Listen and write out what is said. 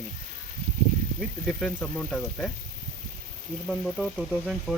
With difference amount ಆಗುತ್ತೆ. ಇದು ಬಂದ್ಬಿಟ್ಟು 2004.